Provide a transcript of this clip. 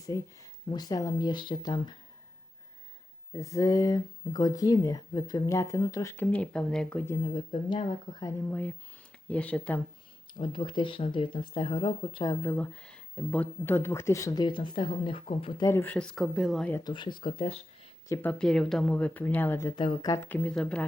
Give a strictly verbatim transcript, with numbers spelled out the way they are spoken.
Musiałam jeszcze tam z godziny wypełniać, no troszkę mniej pewno jak godziny wypełniała, kochani moje. Jeszcze tam od dwa tysiące dziewiętnastego roku trzeba było, bo do dwa tysiące dziewiętnastego u mnie w komputerze wszystko było, a ja to wszystko też te papiery w domu wypełniała, dlatego kartki mi zabrakło.